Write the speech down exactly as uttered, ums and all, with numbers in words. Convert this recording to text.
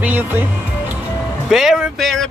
Busy. Very, very